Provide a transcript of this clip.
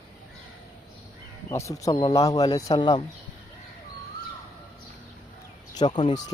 রাসূল সাল্লাল্লাহু আলাইহি সাল্লাম যখন